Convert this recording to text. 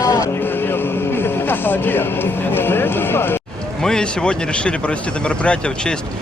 Мы сегодня решили провести это мероприятие в честь